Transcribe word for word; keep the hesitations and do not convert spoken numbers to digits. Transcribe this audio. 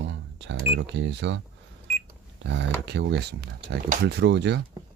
자, 이렇게 해서 자, 이렇게 해보겠습니다. 자, 이렇게 불 들어오죠?